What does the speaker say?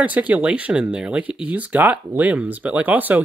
Articulation in there. Like, he's got limbs, but like also